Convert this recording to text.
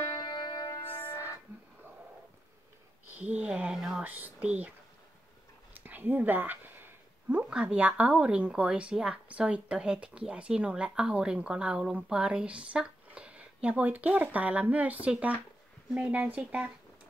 Sammuu. Hienosti. Hyvä. Mukavia aurinkoisia soittohetkiä sinulle aurinkolaulun parissa. Ja voit kertailla myös sitä meidän sitä.